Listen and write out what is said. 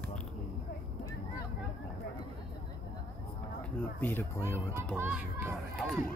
Do not beat a player with the ball at your back. Come on.